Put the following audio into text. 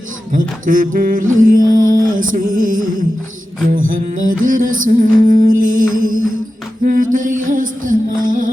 മഖ്ബൂൽ യാസീൻ മുഹമ്മദ് റസൂലേ. ഉദയാസ്തമാനം.